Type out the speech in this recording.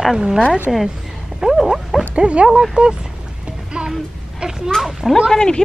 I love this. Ooh, I like this. You all like this? Mom, it's not. And look how many